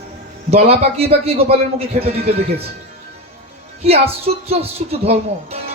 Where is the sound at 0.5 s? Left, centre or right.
Right.